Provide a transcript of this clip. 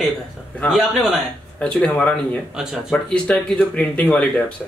Tape है sir. हाँ। ये आपने बनाया है? एक्चुअली हमारा नहीं है। अच्छा। बट इस टाइप की जो प्रिंटिंग वाली टेप्स है।